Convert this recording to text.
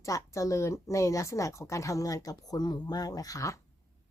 จะเจริญในลักษณะของการทำงานกับคนหมู่มากนะคะ